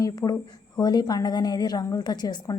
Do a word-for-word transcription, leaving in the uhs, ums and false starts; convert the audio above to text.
ఇప్పుడు హోలీ పండుగ అనేది రంగులతో చేసుకుంటాం.